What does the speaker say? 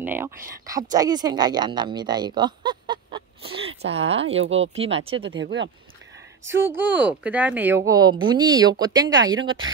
갑자기 생각이 안 납니다, 이거. 자, 요거 비 맞춰도 되고요. 수국, 그 다음에 요거 무늬, 요 꽃땡강 이런 거 다.